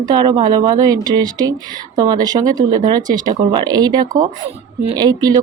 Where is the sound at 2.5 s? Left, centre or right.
Right.